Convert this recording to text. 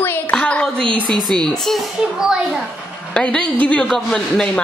How old are you, Cece? Cece Boyda. They didn't give you a government name.